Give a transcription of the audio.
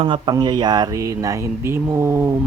Mga pangyayari na hindi mo.